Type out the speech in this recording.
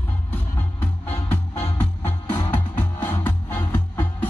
(no speech)